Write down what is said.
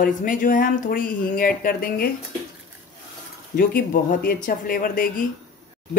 और इसमें जो है हम थोड़ी हींग ऐड कर देंगे, जो कि बहुत ही अच्छा फ्लेवर देगी।